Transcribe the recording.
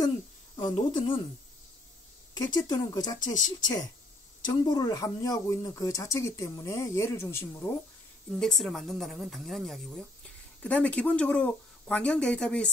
노드는 객체 또는 그 자체 실체, 정보를 함유하고 있는 그 자체이기 때문에 얘를 중심으로 인덱스를 만든다는 건 당연한 이야기고요. 그 다음에 기본적으로 관계형 데이터베이스.